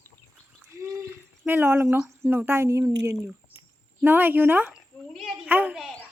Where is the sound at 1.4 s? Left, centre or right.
Right.